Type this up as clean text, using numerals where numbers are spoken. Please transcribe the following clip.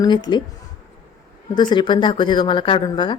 घेतली. दुसरी पण दाखवते तुम्हाला काढून बघा.